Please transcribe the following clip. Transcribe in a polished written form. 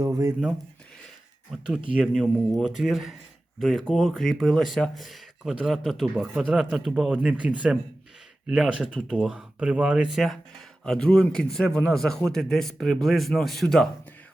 Видно. Отут є в ньому отвір, до якого кріпилася квадратна труба. Квадратна труба одним кінцем ляже тут, привариться, а другим кінцем вона заходить десь приблизно сюди.